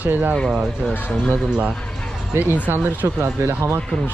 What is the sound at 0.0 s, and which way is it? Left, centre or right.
Speech, right.